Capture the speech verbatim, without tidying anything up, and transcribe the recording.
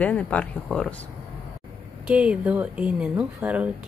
Δεν υπάρχει χώρος. Και εδώ είναι νούφαρο.